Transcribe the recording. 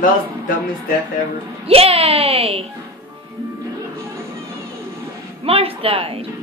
That was the dumbest death ever. Yay! Marth died.